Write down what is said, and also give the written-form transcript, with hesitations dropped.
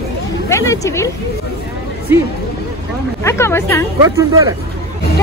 ¿Vende chivil? Sí. ¿Ah, cómo están? 4 $1.